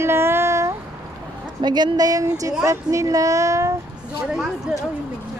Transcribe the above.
Nila. Maganda yung set up nila.